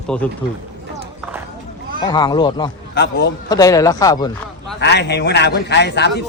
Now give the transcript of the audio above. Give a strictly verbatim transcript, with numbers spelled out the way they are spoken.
ตัวถึกๆของห่างโลดเนาะ ครับผม เท่าใดเลยราคาเพิ่น ขายให้หัวหน้าเพิ่นขายสามสิบ